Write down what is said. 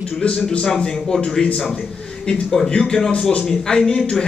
To listen to something or to read something. Or you cannot force me. I need to